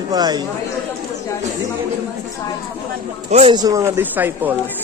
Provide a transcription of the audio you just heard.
Bye. Hoy, sa mga disciples.